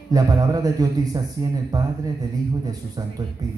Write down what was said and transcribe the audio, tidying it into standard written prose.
La palabra de Dios dice así en el Padre, del Hijo y de su Santo Espíritu.